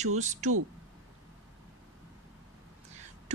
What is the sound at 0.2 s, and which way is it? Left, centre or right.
Speech, right.